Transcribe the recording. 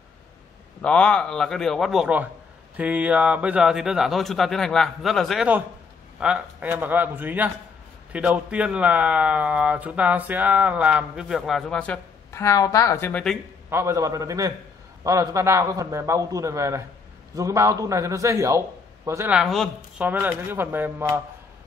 Đó là cái điều bắt buộc rồi. Thì bây giờ thì đơn giản thôi, chúng ta tiến hành làm rất là dễ thôi. Đó, anh em và các bạn cùng chú ý nhá. Thì đầu tiên là chúng ta sẽ làm cái việc là chúng ta sẽ thao tác ở trên máy tính. Đó, bây giờ bật máy tính lên. Đó là chúng ta download cái phần mềm 3uTools này về này. Dùng cái 3uTools này thì nó dễ hiểu và dễ làm hơn so với lại những cái phần mềm.